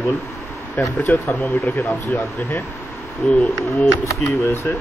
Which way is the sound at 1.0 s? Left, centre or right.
Left.